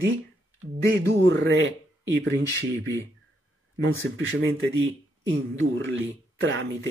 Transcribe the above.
Di dedurre i principi, non semplicemente di indurli tramite